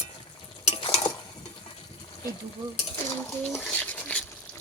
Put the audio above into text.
এই দুটো।